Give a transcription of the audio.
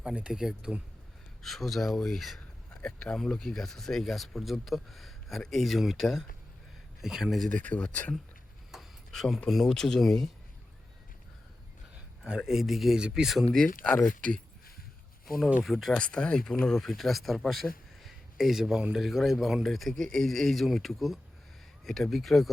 পানি থেকে একদম সোজা ওই একটা আমলকি গাছ আছে, এই গাছ পর্যন্ত। আর এই জমিটা এখানে যে দেখতে পাচ্ছেন সম্পূর্ণ উঁচু জমি। আর এইদিকে এই যে পিছন দিয়ে আরও একটি 15 ফিট রাস্তা, এই 15 ফিট রাস্তার পাশে এই যে বাউন্ডারি করা, এই বাউন্ডারি থেকে এই জমিটুকু এটা বিক্রয় করা।